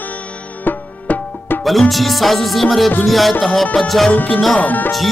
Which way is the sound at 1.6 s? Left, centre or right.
Centre.